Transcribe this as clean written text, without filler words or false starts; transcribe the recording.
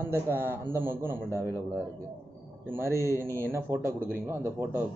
அந்த மக்கும் நம்மள்ட்ட அவைலபிளாக இருக்குது. இது மாதிரி நீங்கள் என்ன ஃபோட்டோ கொடுக்குறீங்களோ அந்த ஃபோட்டோவை.